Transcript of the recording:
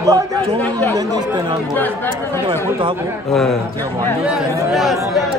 뭐 좋은 핸드 있을 때는 뭐 상대방이 폴드하고 제가 뭐 안 좋을 때는.